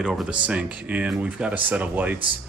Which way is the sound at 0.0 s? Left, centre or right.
Centre.